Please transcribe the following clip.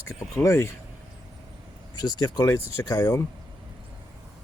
Wszystkie po kolei. Wszystkie w kolejce czekają.